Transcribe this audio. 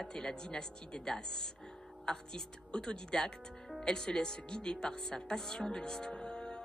Et la dynastie des Daces. Artiste autodidacte, elle se laisse guider par sa passion de l'histoire.